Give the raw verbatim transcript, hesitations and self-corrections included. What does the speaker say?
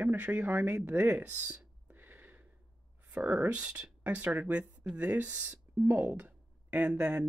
I'm gonna show you how I made this. First, I started with this mold and then